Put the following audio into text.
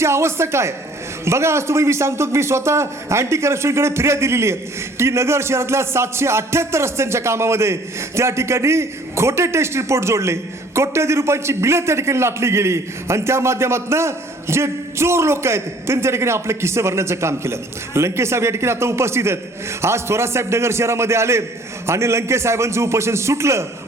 अवस्था काय बघा. आज तुम्ही, मी सांगतो की मी स्वतः अँटी करप्शनकडे फिर्याद दिलेली आहे की नगर शहरातल्या 778 रस्त्यांच्या कामामध्ये त्या ठिकाणी खोटे टेस्ट रिपोर्ट जोडले, कोट्यवधी रुपयांची बिलं त्या ठिकाणी लाटली गेली आणि त्या माध्यमातून जे चोर लोक आहेत त्यांनी त्या ठिकाणी आपले खिसे भरण्याचं काम केलं. लंके साहेब या ठिकाणी आता उपस्थित आहेत. आज थोरात साहेब नगर शहरामध्ये आले आणि लंके साहेबांचं उपोषण सुटलं.